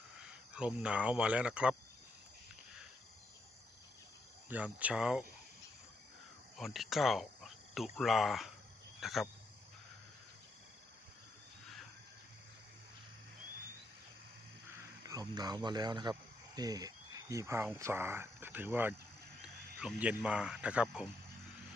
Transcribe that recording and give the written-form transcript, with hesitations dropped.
ลมหนาวมาแล้วนะครับ ยามเช้า วันที่ 9 ตุลานะครับ ลมหนาวมาแล้วนะครับ นี่25 องศาถือว่า ลมเย็นมานะครับผม